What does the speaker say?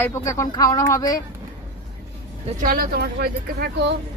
ভাইপোকে এখন খাওয়ানো হবে। তো চলো তোমরা সবাই দেখতে থাকো।